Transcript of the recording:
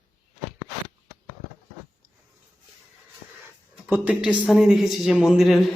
প্রত্যেকটি স্থানেই দেখেছি যে মন্দিরের